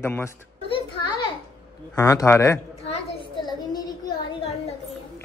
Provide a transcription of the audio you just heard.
एकदम मस्त। थार है? हाँ थार है। थार जैसी तो लगी मेरी, कोई और ही गाड़ी लग रही है।